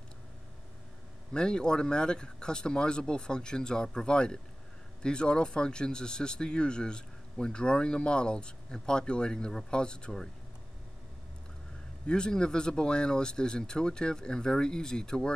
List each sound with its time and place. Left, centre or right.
1.3 s speech: centre
12.1 s speech: centre